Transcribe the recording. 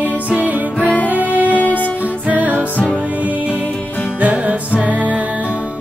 Amazing grace, how sweet the sound.